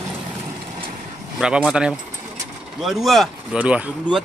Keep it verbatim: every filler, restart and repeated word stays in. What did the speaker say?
Berapa muatannya, Bang? Dua dua. Dua dua. Dua puluh dua.